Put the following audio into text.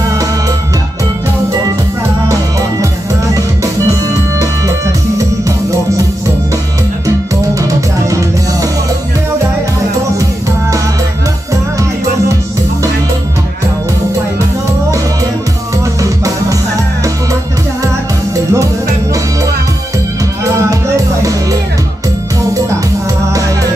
อยากเจ้าของสาวว่าพยา เกียรติศักดิ์ศรีของโลกสูงส่ง คงใจแล้วแนวใดไอ้บ่สุภารักนายบ่สุ เจ้าไปน้องเกียรติสู่ป่า มันจะจากที่โลก เลิกไป คงตาย